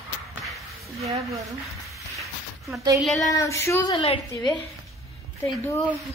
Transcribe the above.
ಜಾಗ್ವಾರು. ಮತ್ತೆ ಇಲ್ಲೆಲ್ಲ ನಾವು ಶೂಸ್ ಎಲ್ಲ ಇಡ್ತೀವಿ. ಮತ್ತೆ ಇದು.